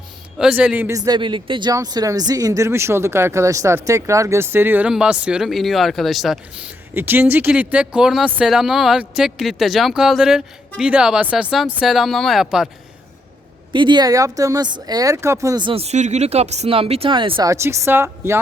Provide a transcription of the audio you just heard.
Özelliğimizle birlikte cam süremizi indirmiş olduk arkadaşlar. Tekrar gösteriyorum, basıyorum, iniyor arkadaşlar. İkinci kilitte korna selamlama var. Tek kilitte cam kaldırır. Bir daha basarsam selamlama yapar. Bir diğer yaptığımız, eğer kapınızın sürgülü kapısından bir tanesi açıksa.